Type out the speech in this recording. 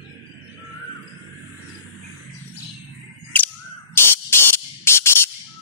(no speech)